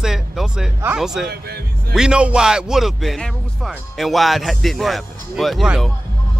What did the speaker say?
Say it. Don't say it. Don't say it. We know why it would have been. Amber was fire. And why it didn't happen. But, you know.